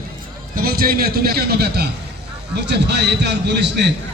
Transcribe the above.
তো বলছে এই মেয়ে তুমি কেন বেটা? বলছে ভাই এটা আর বলিস নে।